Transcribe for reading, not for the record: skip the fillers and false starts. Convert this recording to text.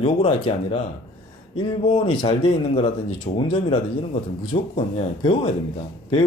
욕을 할 게 아니라 일본이 잘 돼 있는 거라든지 좋은 점이라든지 이런 것들 무조건, 예, 배워야 됩니다.